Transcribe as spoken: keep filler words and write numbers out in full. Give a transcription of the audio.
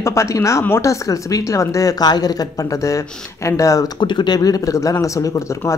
இப்போ பார்த்தீங்கன்னா motor skills, வீட்டில் வந்து காய்கறி கட் பண்ணுறது அண்ட் குட்டி குட்டியாக வீடு பெருக்கிறதுலாம் நாங்கள் சொல்லிக் கொடுத்துருக்கோம்.